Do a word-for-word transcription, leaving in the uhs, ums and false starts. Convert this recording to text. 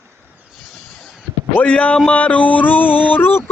ওই আমার উরু উরু।